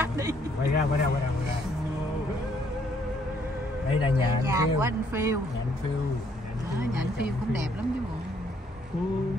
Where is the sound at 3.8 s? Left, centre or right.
Centre.